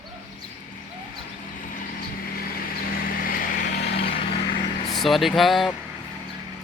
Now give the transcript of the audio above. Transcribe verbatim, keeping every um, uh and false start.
สวัสดีครับ